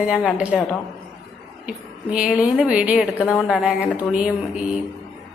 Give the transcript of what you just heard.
ഞാൻ കണ്ടില്ല കേട്ടോ. ഈ മേളിൽ നിന്ന് വീഡിയോ എടുക്കുന്നത് കൊണ്ടാണ് അങ്ങനെ തുണിയും ഈ.